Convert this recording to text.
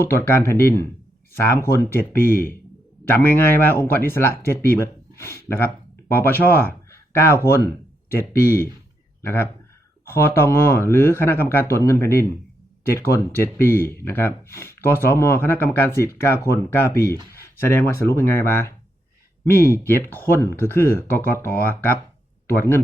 ตรวจการแผ่นดิน 3 คน 7 ปีจำง่ายๆว่าองค์กรอิสระ 7 ปีเบิดนะครับปปช 9 คน 7 ปีนะครับคตงหรือคณะกรรมการตรวจเงินแผ่นดิน 7 คน 7 ปีนะครับกสมคณะกรรมการสิทธิ์ 9 คน 9 ปี แสดงว่าสรุปยังไงบ้ามี 7 คนก็คือกกตกับตรวจเงิน